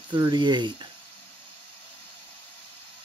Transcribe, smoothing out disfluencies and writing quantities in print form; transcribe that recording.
38.